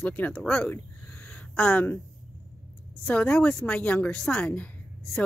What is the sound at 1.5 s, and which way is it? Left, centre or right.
Speech, centre.